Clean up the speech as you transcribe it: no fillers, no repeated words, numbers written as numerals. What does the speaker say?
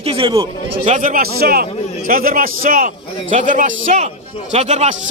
KG হইব। 6500, 6500, 6500, 6500।